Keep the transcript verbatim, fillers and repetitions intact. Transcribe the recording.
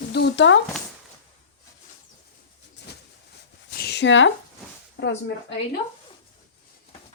Дута. Ще. Розмір L.